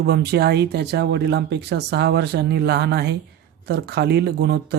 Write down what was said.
शुभमची आई त्याच्या वडिलांपेक्षा 6 वर्षांनी लहान आहे, तर खालील गुणोत्तर.